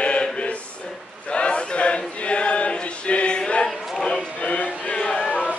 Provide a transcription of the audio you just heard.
Wissen, das könnt ihr nicht stehlen und mögt ihr.